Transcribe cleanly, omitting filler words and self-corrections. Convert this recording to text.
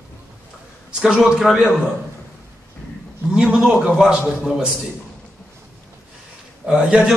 Скажу откровенно, немного важных новостей. Я делал